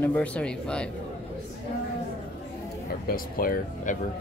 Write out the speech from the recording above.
Number 35. Our best player ever.